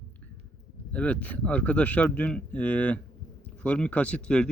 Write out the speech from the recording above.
Evet arkadaşlar, dün formik asit verdik.